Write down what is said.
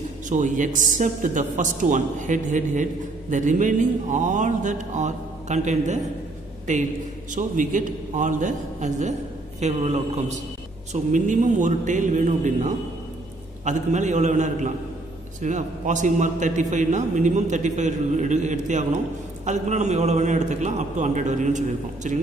So except the first one, head, head, head, the remaining all that are contain the tail. So we get all the as the favorable outcomes. So minimum ஒரு tail வேணும் அப்படின்னா அதுக்கு மேலே எவ்வளோ வேணால் இருக்கலாம், சரிங்களா? Passing mark 35னா minimum 35 எடுத்தே ஆகணும். அதுக்கு மேலே நம்ம எவ்வளோ வேணால் எடுத்துக்கலாம், அப் டு 100 வரையும் சொல்லியிருக்கோம், சரிங்களா?